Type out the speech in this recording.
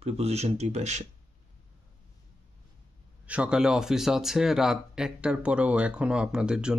প্রিপোজিশনটি বসে। সকালে অফিস আছে, রাত 1টার পরেও এখনও আপনাদের জন্য।